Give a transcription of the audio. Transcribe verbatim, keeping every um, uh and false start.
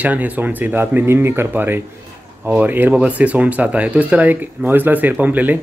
है साउंड से, रात में नींद नहीं कर पा रहे और एयर बबल से साउंड्स आता है, तो इस तरह एक noiseless air pump ले लें।